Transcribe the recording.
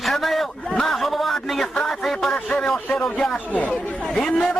Чинив наш голова адміністрації, перед чим його щиро вдячні. Він не